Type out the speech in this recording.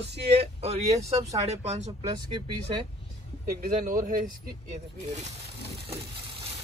है और ये सब 550 प्लस के पीस है। एक डिजाइन और है इसकी, ये देखो ये।